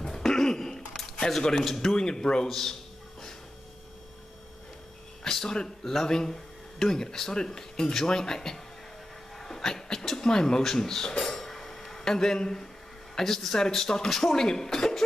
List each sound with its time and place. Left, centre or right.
0.0 s a sound: centre
1.5 s a man's voice: centre
2.0 s speech: centre
5.2 s speech: centre